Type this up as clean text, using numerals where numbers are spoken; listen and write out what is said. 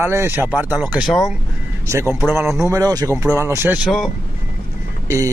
Se apartan los que son, se comprueban los números, se comprueban los sexos y